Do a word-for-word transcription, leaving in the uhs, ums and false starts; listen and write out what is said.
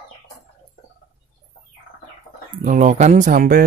Lolokan sampai.